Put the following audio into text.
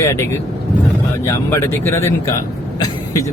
ಅಡೆಗ್ ಒಂಜಿ ಅಂಬಡೆ ತಿಕ್ಕನ ತಿನ್ಕ.